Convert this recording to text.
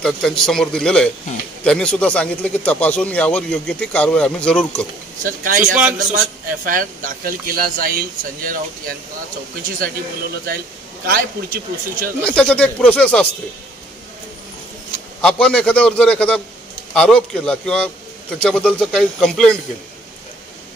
त्यांच्यासमोर दिलेलं आहे. त्यांनी सुद्धा सांगितलं की तपासून यावर योग्य ती कारवाई आम्ही जरूर करू. सर, काय या संदर्भात FIR दाखल केला जाईल? संजय राऊत यांना चौकशीसाठी बोलवलं जाईल? काय पुढची प्रोसिजर? नाही, त्याच्यात एक प्रोसेस असते. आपण एखाद्यावर जर एखादा आरोप केला किंवा त्याच्याबद्दलचं काही कंप्लेंट केली.